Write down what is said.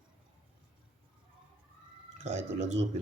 काय तुला झोप.